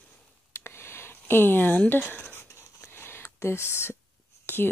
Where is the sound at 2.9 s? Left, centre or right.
Left.